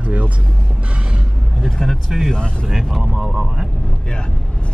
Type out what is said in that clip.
Wild. En dit kan het 2 uur aangedreven allemaal al, hè? Ja.